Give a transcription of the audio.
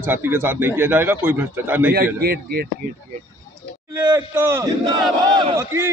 साथी के साथ नहीं किया जाएगा, कोई भ्रष्टाचार नहीं किया जाएगा। Gate gate gate gate.